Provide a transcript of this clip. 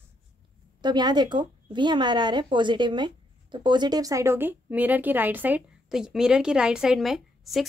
तो अब यहाँ देखो वी हमारा आ रहा है पॉजिटिव में, तो पॉजिटिव साइड होगी मिरर की राइट साइड, तो मिरर की राइट साइड में 6।